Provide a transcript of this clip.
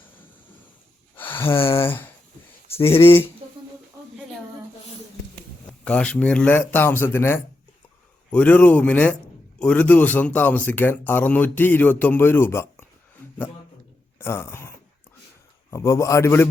ശ്രീഹരി, കാശ്മീരിലെ താമസത്തിന് ഒരു റൂമിന് ഒരു ദിവസം താമസിക്കാൻ 629 രൂപ. അപ്പോൾ അടിപൊളി.